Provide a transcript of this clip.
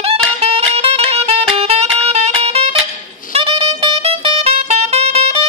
(no speech)